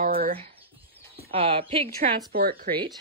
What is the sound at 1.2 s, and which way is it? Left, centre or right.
A woman's voice, right.